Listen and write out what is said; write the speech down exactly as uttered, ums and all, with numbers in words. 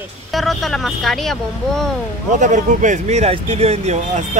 He roto la mascarilla, bombón. No te preocupes, mira, estilo indio. Hasta.